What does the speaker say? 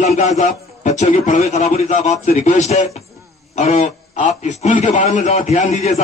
का साहब, बच्चों की पढ़ाई खराब हो रही साहब, आपसे रिक्वेस्ट है और आप स्कूल के बारे में जरा ध्यान दीजिए।